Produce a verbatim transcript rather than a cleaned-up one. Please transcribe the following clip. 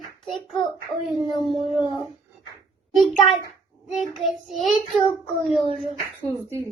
Tek oyun hamuru. Bir tatlı kaşığı tuz koyuyoruz. Tuz değil.